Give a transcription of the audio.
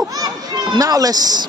Now let's